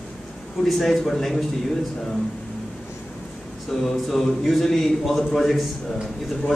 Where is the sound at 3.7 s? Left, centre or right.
Centre.